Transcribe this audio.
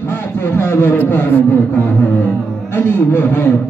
हाथ खैबर उतार देता है। अली वो है।